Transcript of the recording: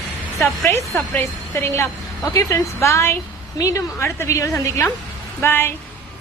Surprise surprise, சரிங்களா? Okay friends, பாய். மீண்டும் அடுத்த வீடியோவில் சந்திக்கலாம். பாய்.